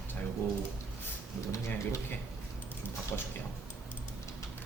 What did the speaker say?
자, 요거는 그냥 이렇게 좀 바꿔줄게요.